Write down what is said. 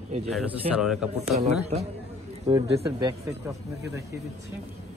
এই যে এটা হচ্ছে সালোয়ারের কাপড়টা। তো এই ড্রেসের ব্যাক সাইডটা আপনাদেরকে দেখিয়ে দিচ্ছি।